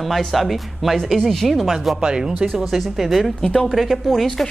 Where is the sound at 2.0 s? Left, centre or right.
Centre.